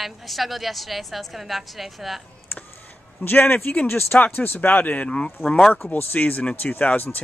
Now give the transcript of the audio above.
I struggled yesterday, so I was coming back today for that. Jenn, if you can just talk to us about a remarkable season in 2010.